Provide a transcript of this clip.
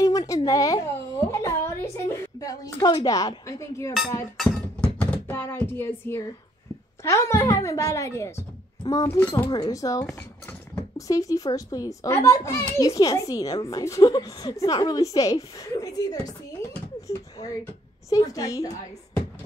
Anyone in there? No. Hello, there's any. Bentley. It's probably Dad. I think you have bad, bad ideas here. How am I having bad ideas? Mom, please don't hurt yourself. Safety first, please. Oh, How about these? You can't see. Never mind. It's not really safe. It's either see or safety. Protect the eyes.